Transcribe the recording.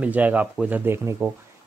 मिल जाएगा आपको इधर देखने को।